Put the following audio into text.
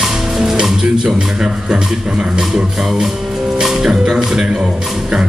ผมชื่นชมนะครับความคิดความอ่านของตัวเขา การกล้าแสดงออกการ